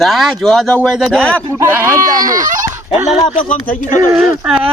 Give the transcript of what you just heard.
જા, જોવા જવું હોય તો જા, ફૂટો. એટલે આપણે કોમ થઈ ગયું.